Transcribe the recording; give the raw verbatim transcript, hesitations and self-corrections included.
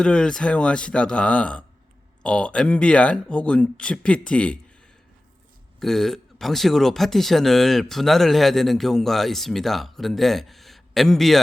를 사용하시다가 어, MBR 혹은 GPT 그 방식으로 파티션을 분할을 해야 되는 경우가 있습니다. 그런데 MBR